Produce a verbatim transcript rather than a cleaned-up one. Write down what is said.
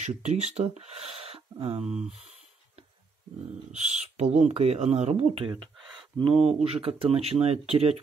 триста. Эм, с поломкой она работает, но уже как-то начинает терять.